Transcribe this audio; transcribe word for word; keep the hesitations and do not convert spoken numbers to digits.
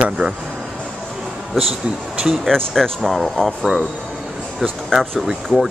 Tundra. This is the T S S model off-road. Just absolutely gorgeous.